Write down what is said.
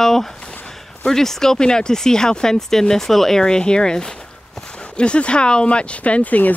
We're just scoping out to see how fenced in this little area here is. This is how much fencing is